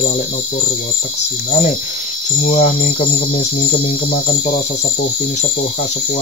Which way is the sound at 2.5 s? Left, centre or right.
Left.